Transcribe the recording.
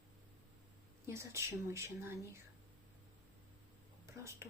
Nie zatrzymuj się na nich. Po prostu.